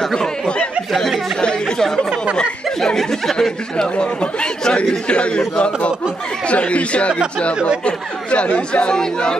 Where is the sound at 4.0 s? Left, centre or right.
Left.